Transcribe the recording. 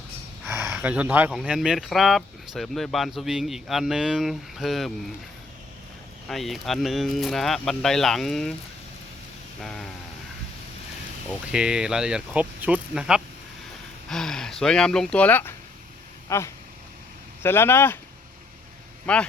กันชนท้ายของ Handmade ครับ เสริมด้วยบานสวิงอีกอันนึง เพิ่ม ให้อีกอันนึงนะฮะบันไดหลัง โอเค รายละเอียดครบชุดนะครับ สวยงามลงตัวแล้ว อ่ะ เสร็จแล้วนะ มา